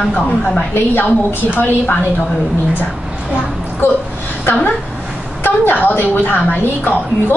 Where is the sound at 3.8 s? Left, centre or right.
Left.